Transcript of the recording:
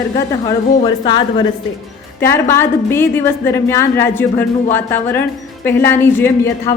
અંતર્ગત હળવો વરસાદ વરસશે. ત્યારબાદ 2 દિવસ દરમિયાન રાજ્યભરનું વાતાવરણ પહેલાની જેમ યથાવત.